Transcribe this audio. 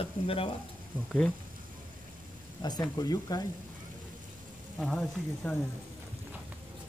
Un garabato. Ok. Hasta en Coyuca hay. Ajá, sí que está, mira.